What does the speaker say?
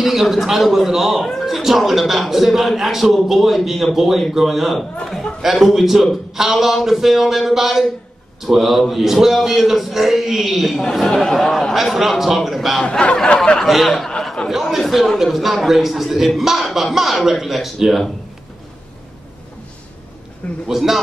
Meaning of the title was at all. What you talking about? It's about an actual boy being a boy and growing up. That movie took how long to film, everybody? 12 years. 12 years a slave. That's what I'm talking about. Yeah. The only film that was not racist, by my recollection, was not.